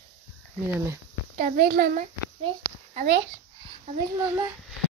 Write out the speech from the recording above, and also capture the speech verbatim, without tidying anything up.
Mírame. A ver, mamá. ¿Ves? A ver. A ver, mamá.